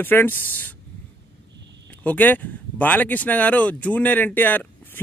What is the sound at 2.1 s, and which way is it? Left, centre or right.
Speech, left.